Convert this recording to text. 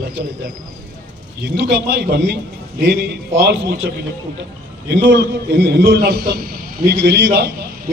లక్షలు అయితే. ఎందుకమ్మా ఇవన్నీ లేని ఫాల్స్ ముచ్చట్లు చెప్పుకుంటా ఎన్ని రోజులు నడుస్తాను? మీకు తెలియదా?